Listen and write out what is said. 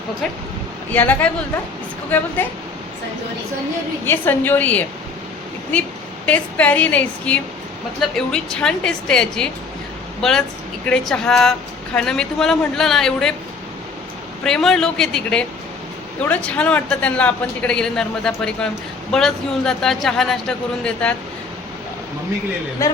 पकड. याला काय बोलतात? इसको क्या बोलते हैं? संजोरी. ये संजोरी है. इतनी टेस्ट प्यारी नाही इसकी, मतलब एवढी छान टेस्ट आहे याची. बरंच इकडे चहा खाणं, मी तुम्हाला म्हटलं ना, एवढे प्रेमळ लोक आहे तिकडे, एवढं छान वाटतं त्यांना. आपण तिकडे गेले नर्मदा परिक्रमा, बळच घेऊन जातात, चहा नाश्ता करून देतात. मम्मी के लिए ले.